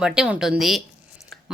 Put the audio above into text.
బట్టి ఉంటుంది.